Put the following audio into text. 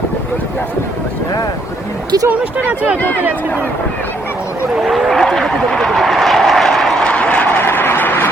কিছু অনুষ্ঠান আছে হয়তো ওদের আজকে দিনে।